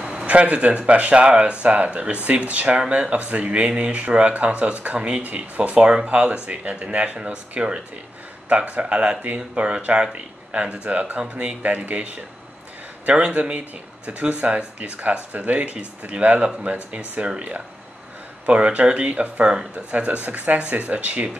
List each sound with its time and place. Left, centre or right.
0.0 s speech: centre
18.4 s speech: right
19.7 s speech: right